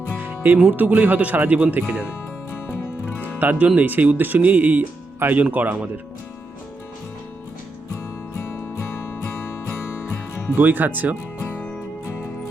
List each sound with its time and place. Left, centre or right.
0.2 s music: right
0.7 s speech: right
2.6 s music: left
3.3 s speech: right
10.6 s speech: right